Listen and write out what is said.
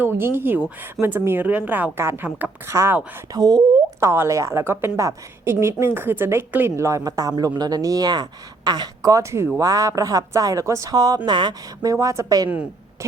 ดูยิ่งหิว มันจะมีเรื่องราวการทำกับข้าวทุกตอนเลยอะแล้วก็เป็นแบบอีกนิดนึงคือจะได้กลิ่นลอยมาตามลมแล้วนะเนี่ย อ่ะ ก็ถือว่าประทับใจแล้วก็ชอบนะ ไม่ว่าจะเป็น